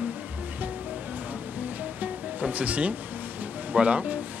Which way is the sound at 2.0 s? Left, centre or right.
Right.